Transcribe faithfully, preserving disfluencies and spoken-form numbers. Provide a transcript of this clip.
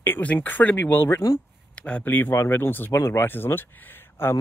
It was incredibly well written. I believe Ryan Reynolds is one of the writers on it. Um,